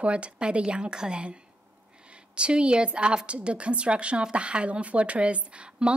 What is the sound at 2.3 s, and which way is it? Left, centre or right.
A woman's voice, right.